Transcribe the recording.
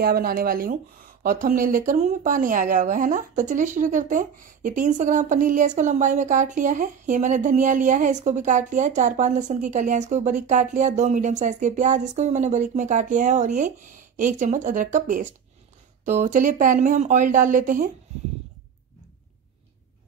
क्या बनाने वाली हूँ और थंबनेल देखकर मुंह में पानी आ गया होगा, है ना। तो चलिए शुरू करते हैं। ये 300 ग्राम पनीर लिया, इसको लंबाई में काट लिया है। ये मैंने धनिया लिया है, इसको भी काट लिया है। 4-5 लहसुन की कलियां, इसको भी बारीक काट लिया। 2 मीडियम साइज़ के प्याज, इसको भी मैंने बारीक में काट लिया है। और ये 1 चम्मच अदरक का पेस्ट। तो चलिए पैन में हम ऑयल डाल लेते हैं।